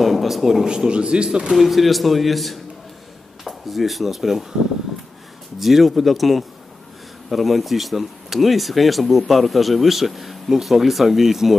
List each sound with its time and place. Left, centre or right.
0.0 s speech: centre
0.7 s speech: right
1.5 s speech: centre
5.6 s speech: centre